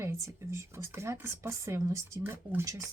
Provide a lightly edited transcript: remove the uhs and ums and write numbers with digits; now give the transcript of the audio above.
Остерігайтесь пасивності, неучасті.